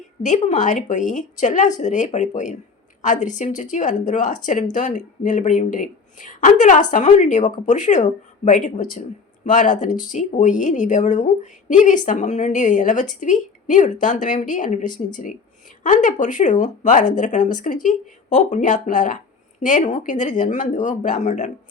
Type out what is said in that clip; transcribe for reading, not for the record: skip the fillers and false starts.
దీపము ఆరిపోయి చెల్లాచెదురై పడిపోయాను. ఆ దృశ్యం చూచి వారందరూ ఆశ్చర్యంతో నిలబడి ఉండిరి. అంతలో ఆ స్తంభం నుండి ఒక పురుషుడు బయటకు వచ్చును. వారు అతని చూసి, ఓయి, నీవెవడువు? నీవి స్తంభం నుండి ఎలా వచ్చితివి? నీ వృత్తాంతం ఏమిటి అని ప్రశ్నించిరి. అంతే పురుషుడు వారందరికీ నమస్కరించి, ఓ పుణ్యాత్ములారా, నేను కిందటి జన్మందు బ్రాహ్మణుడను.